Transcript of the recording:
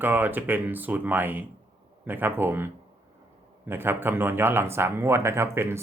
ก็จะเป็นสูตรใหม่ นะครับผม นะครับคำนวณย้อนหลัง 3 งวดนะครับเป็น